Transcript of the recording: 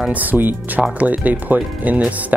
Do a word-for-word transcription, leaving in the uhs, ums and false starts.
Sweet chocolate they put in this.